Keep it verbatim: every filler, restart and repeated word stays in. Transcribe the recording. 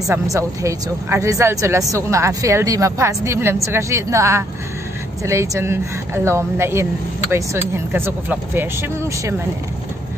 Exam zo thei chu a result chu la suk na a fail di ma pass dim lem chu ka ri na a chelei chun alom na in bai sun hin ka zuk vlog ve hrim hrim ani.